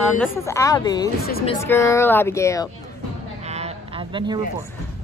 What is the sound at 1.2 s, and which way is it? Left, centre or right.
Speech, left.